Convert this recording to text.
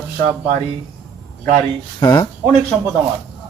ব্যবসা, বাড়ি, গাড়ি, হ্যাঁ, অনেক সম্পদ আমার।